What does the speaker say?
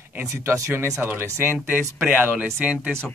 en situaciones adolescentes, preadolescentes o